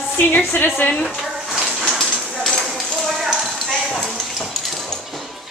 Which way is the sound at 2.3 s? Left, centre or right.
Centre.